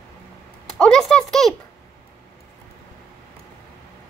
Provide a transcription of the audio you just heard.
Oh, that's escape!